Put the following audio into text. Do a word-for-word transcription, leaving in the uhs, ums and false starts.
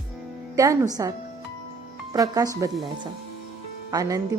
त्यानुसार प्रकाश बदलायचा. आनंदी.